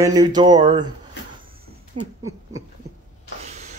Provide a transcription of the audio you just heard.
Brand new door.